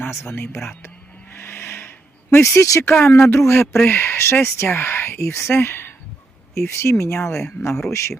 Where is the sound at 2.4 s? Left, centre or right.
Left.